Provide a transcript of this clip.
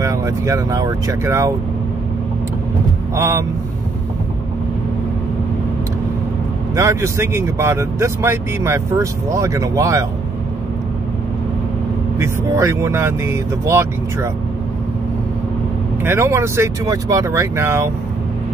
Well, if you got an hour, check it out. Now I'm just thinking about it. This might be my first vlog in a while before I went on the vlogging trip. I don't want to say too much about it right now.